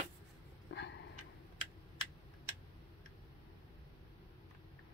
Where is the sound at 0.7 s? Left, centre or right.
Left.